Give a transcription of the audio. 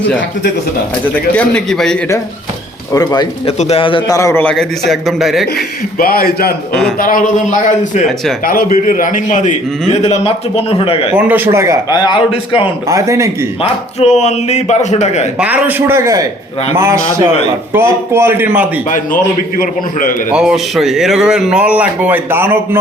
থাকতে চাইতেছে না। আচ্ছা, তা কেমনে কি ভাই এটা? ওরে ভাই, এত দেখা যায় তারা ওরা লাগাই দিছে একদম ডাইরেক্ট। ভাই জান, ও তারা হলো যখন লাগাই দিছে। কালো বিউটির রানিং মাদি দিয়ে দিলাম মাত্র 1500 টাকায়। 1500 টাকা। ভাই, আরো ডিসকাউন্ট। আর তাই নাকি? মাত্র অনলি 1200 টাকায়। 1200 টাকায়। Running মাদি ভাই। মাশাআল্লাহ, টপ কোয়ালিটির মাদি। ভাই, নরও বিক্রি করে 1500 টাকা করে। অবশ্যই এরকমের নল লাগবে ভাই, দানব।